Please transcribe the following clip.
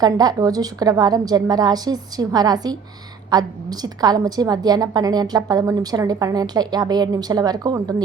రోజు శుక్రవారం, జన్మరాశి సింహరాశి. అభిజిత్ కాలం వచ్చి మధ్యాహ్నం 12:13 నుండి 12:57 వరకు ఉంటుంది.